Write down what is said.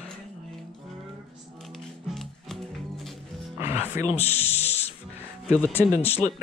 I feel the tendon slip.